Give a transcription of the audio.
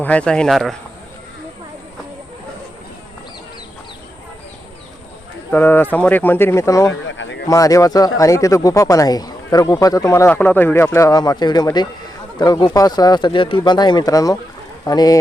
व्हायचा आहे नारळ. तर समोर एक मंदिर आहे मित्रांनो महादेवाचं आणि तिथं गुफा पण आहे. तर गुफाचा तुम्हाला दाखवला होता व्हिडिओ आपल्या मागच्या व्हिडिओमध्ये. तर गुफा सध्या ती बंद आहे मित्रांनो. आणि.